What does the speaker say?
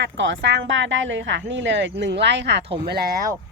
ก่อสร้างบ้านได้เลยค่ะ นี่เลย1ไร่ค่ะ ถมไว้แล้ว